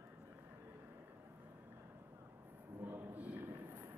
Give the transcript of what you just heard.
1, 2.